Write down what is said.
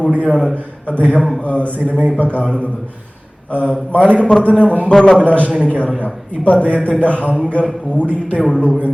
കൂടിയാണ് അദ്ദേഹം സിനിമ ഇപ്പൊ കാണുന്നത്. മാളികപ്പുറത്തിന് മുമ്പുള്ള അഭിലാഷിനെ എനിക്കറിയാം. ഇപ്പൊ അദ്ദേഹത്തിന്റെ ഹങ്കർ കൂടിയിട്ടേ ഉള്ളൂ.